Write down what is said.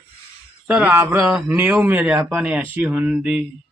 Sir, આપણે 90 મેળ્યા પણ 80 સુધી.